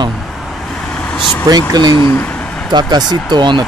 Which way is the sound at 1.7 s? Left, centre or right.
Right.